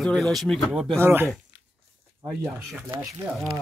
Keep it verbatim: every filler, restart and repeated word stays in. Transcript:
الهاشمي قال. روح. هيا. الشيخ الهاشمي.